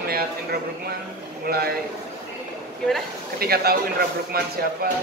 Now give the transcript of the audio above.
Melihat Indra Brugman mulai Gimana? Ketika tahu Indra Brugman siapa,